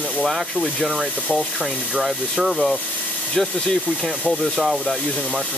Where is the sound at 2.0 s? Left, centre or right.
Centre.